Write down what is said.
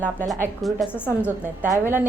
आपल्याला ॲक्युरेट असं समजत नाही. त्यावेळेला.